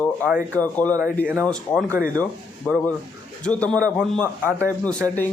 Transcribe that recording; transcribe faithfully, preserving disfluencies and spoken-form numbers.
આ એક caller ID announce on કરી દો, બરોબર? જો તમારા ફોનમાં આ ટાઈપનું સેટિંગ.